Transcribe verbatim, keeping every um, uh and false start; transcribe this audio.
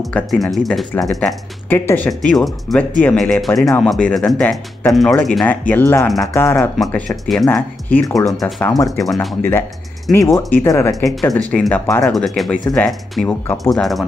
ಕತ್ತಿನಲ್ಲಿ ಧರಿಸಲಾಗುತ್ತೆ. ಕೆಟ್ಟ ಶಕ್ತಿಯು ವ್ಯಕ್ತಿಯ ಮೇಲೆ ಪರಿಣಾಮ ಬೀರದಂತೆ ತನ್ನೊಳಗಿನ ಎಲ್ಲ ನಕಾರಾತ್ಮಕ ಶಕ್ತಿಯನ್ನು ಹೀರ್ಕೊಳ್ಳುವಂಥ ಸಾಮರ್ಥ್ಯವನ್ನು ಹೊಂದಿದೆ. ನೀವು ಇತರರ ಕೆಟ್ಟ ದೃಷ್ಟಿಯಿಂದ ಪಾರಾಗೋದಕ್ಕೆ ಬಯಸಿದ್ರೆ ನೀವು ಕಪ್ಪು ದಾರವನ್ನು.